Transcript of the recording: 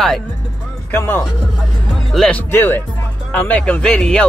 Right, come on. Let's do it. I'm making videos.